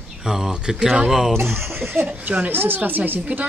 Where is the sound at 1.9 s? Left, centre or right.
Right.